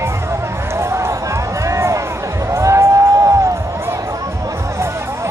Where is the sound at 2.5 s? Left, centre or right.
Right.